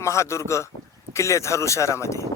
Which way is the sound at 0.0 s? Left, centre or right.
Left.